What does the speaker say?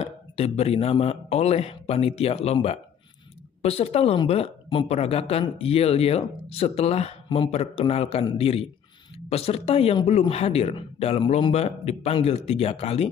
Diberi nama oleh panitia lomba. Peserta lomba memperagakan yel-yel setelah memperkenalkan diri. Peserta yang belum hadir dalam lomba dipanggil 3 kali.